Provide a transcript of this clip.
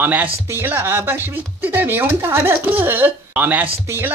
Mesti lábas vitti de. Mesti.